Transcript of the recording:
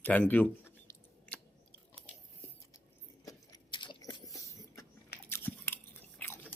Thank you.